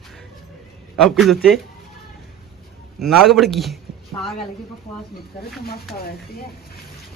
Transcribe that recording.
आपके सोचे नाग बड़गी। पागल की बकवास मत करो, तमाशा वैसे है।